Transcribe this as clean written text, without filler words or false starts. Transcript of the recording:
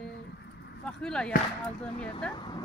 Bakıyorlar yani aldığım yerde.